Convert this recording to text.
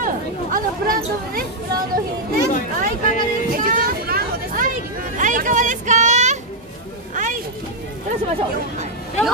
ブランドね、ブランド品ね。はい、いかがですか。はい、いかがですか。はい、どうしましょう。